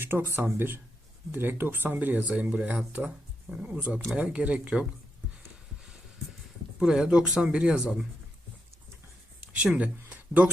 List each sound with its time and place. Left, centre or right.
0.0 s speech: right
6.7 s speech: centre
9.6 s speech: centre